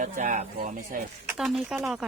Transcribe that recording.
จ้าพอไม่ใช่ ตอนนี้ก็รอก่อน